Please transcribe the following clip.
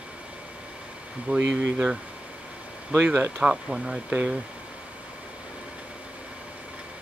I believe that top one right there.